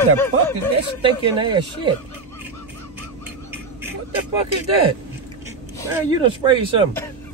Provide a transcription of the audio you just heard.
The fuck is that stinking ass shit? What the fuck is that? Man, you done sprayed something.